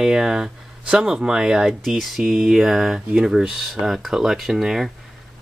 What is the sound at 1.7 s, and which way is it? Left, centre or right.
Speech, centre.